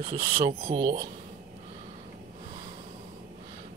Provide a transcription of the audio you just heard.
This is so cool.